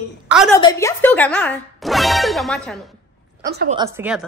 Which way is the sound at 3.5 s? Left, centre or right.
Right.